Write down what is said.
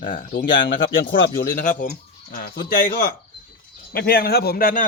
ถุงยางนะครับยังครอบอยู่เลยนะครับผมสนใจก็ ไม่แพงนะครับผมด้านหน้า